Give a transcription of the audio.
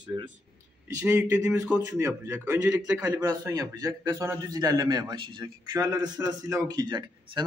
İçine yüklediğimiz kod şunu yapacak. Öncelikle kalibrasyon yapacak ve sonra düz ilerlemeye başlayacak. QR'ları sırasıyla okuyacak.